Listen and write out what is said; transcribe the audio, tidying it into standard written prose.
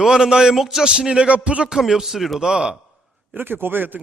여호와는 나의 목자시니 내가 부족함이 없으리로다. 이렇게 고백했던.